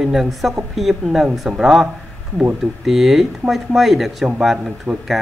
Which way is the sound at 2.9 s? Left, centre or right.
Centre.